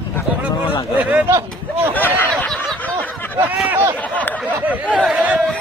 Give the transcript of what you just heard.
अनुहारमा लाग्छ।